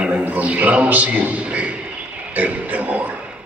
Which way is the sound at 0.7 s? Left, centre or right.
Right.